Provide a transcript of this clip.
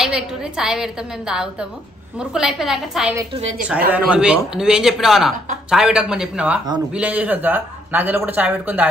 చాయ్ పెట్టుర్రి, చాయ్ పెడతాం మేము తాగుతాము. మురుకులు అయిపోయేదాకా చాయ్ పెట్టుర్రి అని చెప్పి. నువ్వేం చెప్పినావా? చాయ్ పెట్టకమని చెప్పినావా? వీళ్ళు ఏం చేసారు? నా దగ్గర కూడా చాయ్ పెట్టుకుని.